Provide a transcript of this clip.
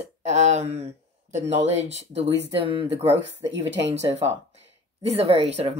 The knowledge, the wisdom, the growth that you've attained so far. This is a very sort of